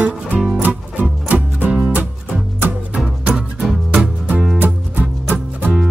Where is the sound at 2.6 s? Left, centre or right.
Right.